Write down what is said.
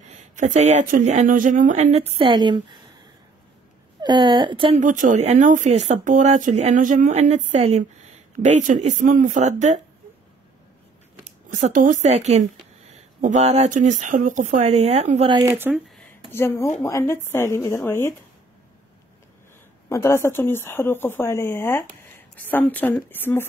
فتيات لأنه جمع مؤنث سالم. تنبت لأنه فعل. سبورات لأنه جمع مؤنث سالم. بيت اسم مفرد وسطه ساكن. مباراة يصح الوقوف عليها، مباريات جمع مؤنث سالم. إذا أعيد: مدرسة يصح الوقوف عليها، صمت اسم.